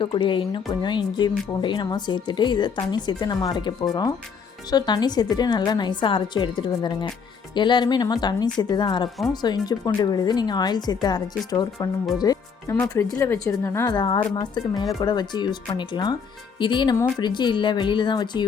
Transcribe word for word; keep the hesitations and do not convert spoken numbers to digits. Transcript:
இருக்கக்கூடிய இன்னும் கொஞ்சம் இஞ்சியும் பூண்டையும் நம்ம சேர்த்துட்டு இதை தண்ணி சேர்த்து நம்ம அரைக்க போகிறோம். ஸோ தண்ணி சேர்த்துட்டு நல்லா நைஸாக அரைச்சி எடுத்துகிட்டு வந்துடுங்க. எல்லாருமே நம்ம தண்ணி சேர்த்து தான் அரைப்போம். ஸோ இஞ்சி பூண்டு விழுது நீங்கள் ஆயில் சேர்த்து அரைச்சி ஸ்டோர் பண்ணும்போது நம்ம ஃப்ரிட்ஜில் வச்சுருந்தோன்னா அதை ஆறு மாதத்துக்கு மேலே கூட வச்சு யூஸ் பண்ணிக்கலாம். இதையே நம்ம ஃப்ரிட்ஜு இல்லை வெளியில் தான் வச்சு.